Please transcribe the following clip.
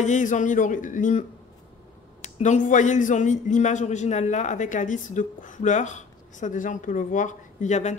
Ils ont mis Donc vous voyez, ils ont mis l'image originale là avec la liste de couleurs. Ça déjà, on peut le voir. Il y a 20.